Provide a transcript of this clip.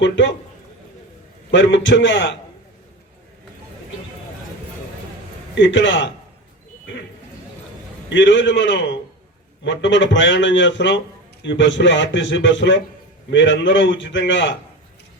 మరి ముఖ్యంగా ఇక్కడ ఈరోజు మనం మొట్టమొదటి ప్రయాణం చేస్తున్నాం ఈ బస్సులో, ఆర్టీసీ బస్సులో. మీరందరూ ఉచితంగా.